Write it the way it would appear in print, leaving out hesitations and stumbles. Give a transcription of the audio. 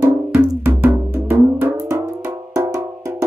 (no speech)